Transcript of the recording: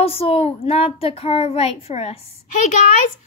Also, not the car right for us. Hey guys,